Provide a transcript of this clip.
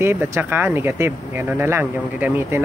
At saka negative. Gano'n na lang yung gagamitin.